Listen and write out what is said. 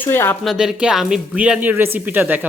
আপনাদেরকে আমি বিরিয়ানির রেসিপিটা দেখাবো।